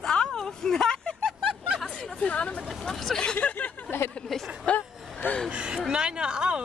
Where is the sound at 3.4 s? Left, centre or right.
Left.